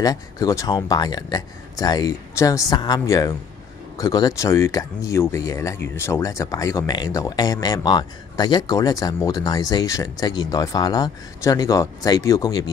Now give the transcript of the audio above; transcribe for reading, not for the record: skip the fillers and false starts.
咧，佢個創辦人咧就係將三樣佢覺得最緊要嘅嘢咧元素咧就擺喺個名度 MMI。第一個咧就係 modernization，即係現代化啦，將呢個製錶嘅工業。